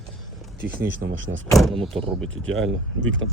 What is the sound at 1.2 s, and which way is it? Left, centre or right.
Speech, right.